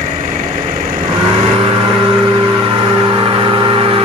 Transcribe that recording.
(no speech)